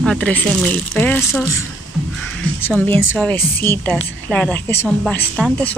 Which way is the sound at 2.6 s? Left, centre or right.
Centre.